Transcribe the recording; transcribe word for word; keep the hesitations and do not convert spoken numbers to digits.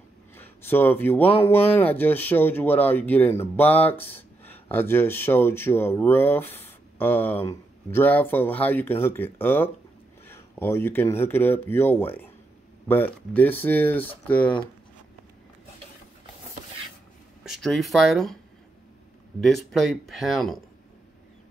So if you want one, I just showed you what all you get in the box. I just showed you a rough um, draft of how you can hook it up, or you can hook it up your way. But this is the Street Fighter display panel.